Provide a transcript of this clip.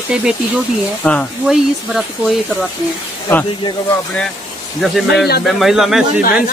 बेटे बेटी जो भी है, वही इस व्रत को ये करवाते हैं। जैसे ये अपने जैसे मैं महिला।